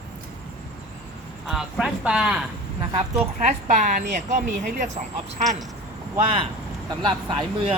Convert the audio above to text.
Crash bar นะครับ ตัว crash bar เนี่ยก็มีให้เลือก2 option ว่าสำหรับสายเมือง